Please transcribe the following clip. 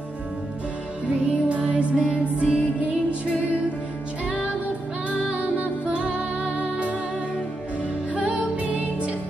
Three wise men seeking truth traveled from afar, hoping to